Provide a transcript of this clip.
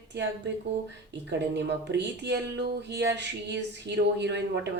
ವ್ಯಕ್ತಿ ಆಗಬೇಕು. ಈ ಕಡೆ ನಿಮ್ಮ ಪ್ರೀತಿಯಲ್ಲೂ he or she is hero, heroine, whatever.